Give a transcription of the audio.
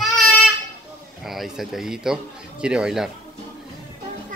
Ahí está Tiaguito. Quiere bailar.